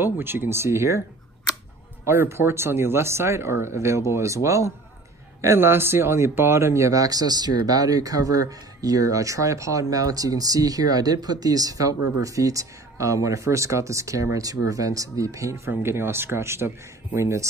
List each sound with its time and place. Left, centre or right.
0.0 s speech: right
2.0 s speech: right
15.8 s speech: right